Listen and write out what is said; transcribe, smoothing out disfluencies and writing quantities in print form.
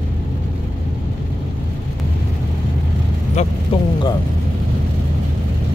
낙동강.